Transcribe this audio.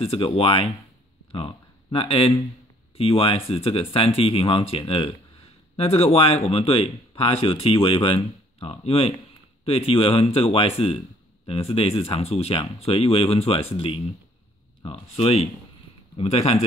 是这个 y，那 n t y 是这个3 t 平方减2，那这个 y 我们对 partial t 微分，因为对 t 微分这个 y 是等于是类似常数项，所以一微分出来是0，所以我们再看这。